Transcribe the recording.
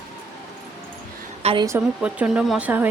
আর এই সময় প্রচণ্ড মশা হয়ে।